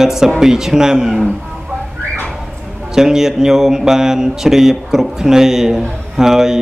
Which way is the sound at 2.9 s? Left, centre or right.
Centre.